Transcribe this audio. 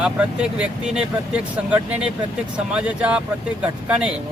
प्रत्येक व्यक्तीने, प्रत्येक संघटनेने, प्रत्येक समाजाच्या प्रत्येक घटकाने.